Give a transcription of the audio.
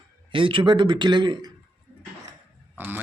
ఇది చూపెట్టు బిక్కిలేవి. అమ్మ.